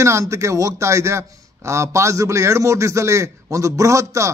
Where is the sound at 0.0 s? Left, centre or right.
Right.